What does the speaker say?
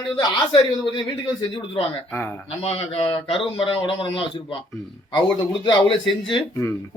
வந்து ஆசாரி வந்து பார்த்தீங்கன்னா வீட்டுக்கு வந்து செஞ்சு கொடுத்துருவாங்க. நம்ம கருவு மரம் உடமரம்லாம் வச்சிருப்போம். அவங்கள்ட்ட கொடுத்து அவங்களே செஞ்சு.